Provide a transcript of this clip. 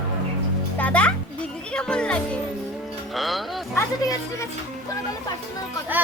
দাদা, দিদিকে কেমন লাগে? আচ্ছা ঠিক আছে, ঠিক আছে, তোরা তাহলে পার্সোনাল কথা।